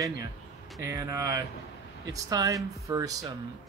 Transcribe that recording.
And it's time for some